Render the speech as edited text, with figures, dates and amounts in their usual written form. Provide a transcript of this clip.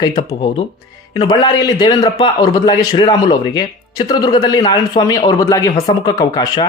ಕೈತಪ್ಪಬಹುದು. ಇನ್ನು ಬಳ್ಳಾರಿಯಲ್ಲಿ ದೇವೇಂದ್ರಪ್ಪ ಅವ್ರ ಬದಲಾಗಿ ಶ್ರೀರಾಮುಲು ಅವರಿಗೆ, ಚಿತ್ರದುರ್ಗದಲ್ಲಿ ನಾರಾಯಣಸ್ವಾಮಿ ಅವ್ರ ಬದಲಾಗಿ ಹೊಸ ಮುಖಕ್ಕೆ ಅವಕಾಶ.